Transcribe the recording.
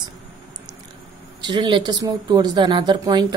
Children, let us move towards the another point.